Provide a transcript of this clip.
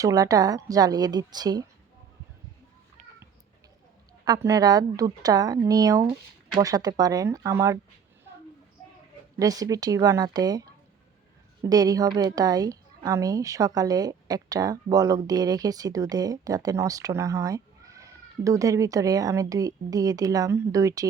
চুলাটা জ্বালিয়ে দিচ্ছি। আপনারা দুধটা নিয়েও বসাতে পারেন। আমার রেসিপিটি বানাতে দেরি হবে, তাই আমি সকালে একটা বলক দিয়ে রেখেছি দুধে, যাতে নষ্ট না হয়। দুধের ভিতরে আমি দিয়ে দিলাম দুইটি।